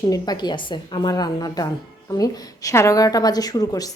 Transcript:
Minute বাকি আছে, আমার রান্না ডান। আমি 11:30 বাজে শুরু করছি।